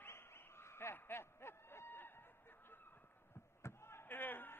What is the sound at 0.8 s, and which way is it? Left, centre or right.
Snicker, left.